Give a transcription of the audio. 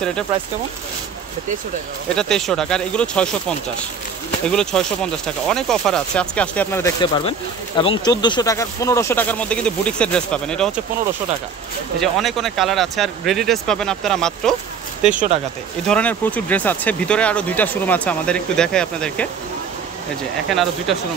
এটা প্রাইস কেমন? 2300 টাকা। এটা 2300 টাকা। আর এগুলো 650, এগুলো 650 টাকা। অনেক অফার আছে, আজকে আসলে আপনারা দেখতে পারবেন। এবং 1400 টাকার 1500 টাকার মধ্যে কিন্তু বুটিক্সের ড্রেস পাবেন। এটা হচ্ছে 1500 টাকা। এই যে অনেক অনেক কালার আছে। আর রেডি ড্রেস পাবেন আপনারা মাত্র 2300 টাকাতে। এই ধরনের প্রচুর ড্রেস আছে। ভিতরে আরও দুইটা শোরুম আছে আমাদের, একটু দেখাই আপনাদেরকে। এই যে এখানে আরও দুইটা শোরুম।